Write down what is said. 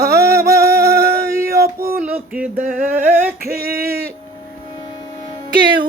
আমায় অপলকে দেখে কেউ।